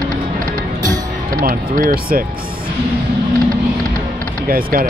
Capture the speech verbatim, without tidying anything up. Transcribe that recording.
Come on, three or six. You guys got